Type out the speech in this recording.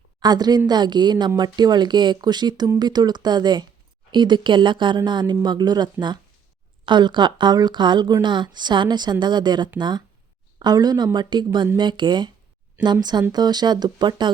ಅದರಿಂದಾಗಿ ನಮ್ಮ ಹಟ್ಟಿ ಒಳಗೆ ಖುಷಿ ತುಂಬಿ ತುಳುಕ್ತದೆ. ಇದಕ್ಕೆಲ್ಲ ಕಾರಣ ನಿಮ್ಮ ಮಗಳು ರತ್ನ. ಅವಳ ಕಾಲ್ಗುಣ ಶಾನೆ ಚಂದಾಗದೆ ರತ್ನ. ಅವಳು ನಮ್ಮ ಹಟ್ಟಿಗೆ ಬಂದ್ಮ್ಯಾಕೆ ನಮ್ಮ ಸಂತೋಷ ದುಪ್ಪಟ್ಟಾಗ.